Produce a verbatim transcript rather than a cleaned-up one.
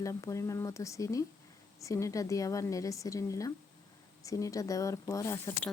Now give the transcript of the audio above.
দিলাম পরিমাণ মতো চিনি। চিনিটা দিয়ে আবার নেড়ে চেড়ে নিলাম। চিনিটা দেওয়ার পর আচারটা।